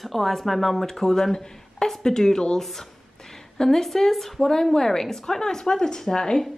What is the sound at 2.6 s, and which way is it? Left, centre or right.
Speech, centre.